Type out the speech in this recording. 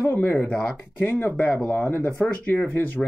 Evilmerodach, king of Babylon, in the first year of his reign,